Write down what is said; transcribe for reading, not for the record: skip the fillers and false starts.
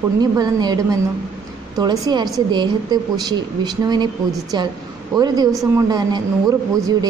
പുണ്യഫലം നേടുമെന്നും തുളസി അരച്ച് ദേഹത്ത് പൂശി വിഷ്ണുവിനെ പൂജിച്ചാൽ ഒരു ദിവസം കൊണ്ട് തന്നെ 100 പൂജയുടെ.